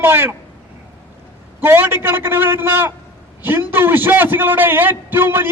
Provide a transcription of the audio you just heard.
രാമായണം. കോടിക്കണക്കിന് വരുന്ന ഹിന്ദു വിശ്വാസികളുടെ ഏറ്റവും വലിയ